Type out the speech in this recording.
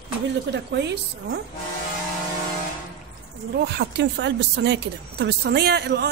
نبله كده كويس اهو، نروح حاطين في قلب الصينية كده. طب الصينية الرقاق.